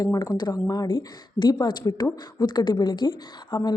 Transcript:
ಹೆಂಗೆ ಮಾಡ್ಕೊತೀರೋ ಹಂಗೆ ಮಾಡಿ ದೀಪ ಹಚ್ಬಿಟ್ಟು ಊದ್ಕಡ್ಡಿ ಬೆಳಗಿ ಆಮೇಲೆ.